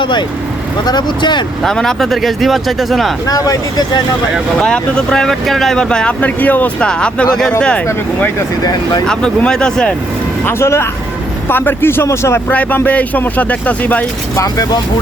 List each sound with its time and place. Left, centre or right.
0.0 s speech: left
0.9 s speech: left
1.6 s speech: centre
3.2 s speech: left
4.6 s speech: centre
9.0 s speech: centre
10.4 s speech: left
12.5 s speech: centre
14.3 s speech: left